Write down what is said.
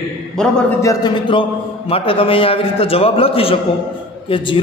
બરાબર વિદ્યાર્થી મિત્રો? માટે તમે અહીંયા આવી રીતે જવાબ લખી શકો કે 0.